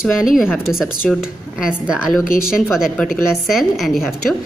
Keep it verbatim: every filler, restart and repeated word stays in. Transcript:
Value you have to substitute as the allocation for that particular cell, and you have to